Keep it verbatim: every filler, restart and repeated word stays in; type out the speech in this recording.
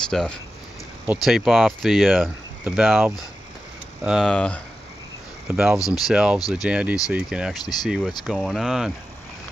Stuff. We'll tape off the uh, the valve, uh, the valves themselves, the Jandy, so you can actually see what's going on.